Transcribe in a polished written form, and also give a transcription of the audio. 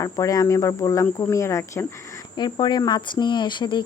তারপরে আমি আবার বললাম কমিয়ে রাখেন। এরপরে মাছ নিয়ে এসে দেখি।